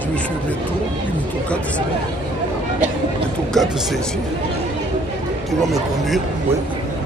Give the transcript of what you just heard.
Je suis au métro, oui, métro 4, c'est bon. Métro 4, c'est ici. Qui va me conduire, oui.